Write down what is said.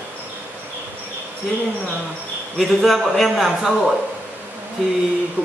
Thế nên là vì thực ra bọn em làm xã hội thì cũng.